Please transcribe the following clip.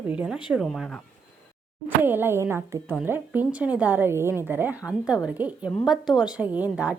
ವಿಡಿಯೋನ ಶುರು ಮಾಡೋಣ. ಮುಂಚೆ ಎಲ್ಲ ಏನಾಗ್ತಿತ್ತು ಅಂದರೆ, ಪಿಂಚಣಿದಾರರು ಏನಿದ್ದಾರೆ ಅಂಥವ್ರಿಗೆ 80 ವರ್ಷ ಏನು ದಾಟಿ.